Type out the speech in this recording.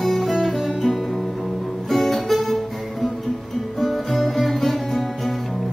(no speech)